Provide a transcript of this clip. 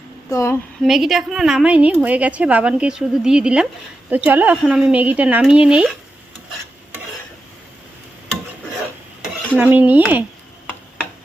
তো ম্যাগিটা এখনও নামাইনি, হয়ে গেছে, বাবানকে শুধু দিয়ে দিলাম। তো চলো এখন আমি ম্যাগিটা নামিয়ে নেই। নামিয়ে নিয়ে।